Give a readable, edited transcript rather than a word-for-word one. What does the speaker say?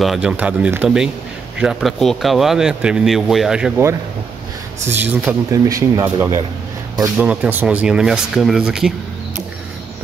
Dar uma adiantada nele também. Já pra colocar lá, né? Terminei o Voyage agora. Esses dias não tá dando tempo de mexer em nada, galera. Agora dando atençãozinha nas minhas câmeras aqui.